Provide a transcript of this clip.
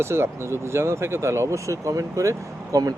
আপনার যদি জানা থাকে তাহলে অবশ্যই কমেন্ট করে কমেন্ট।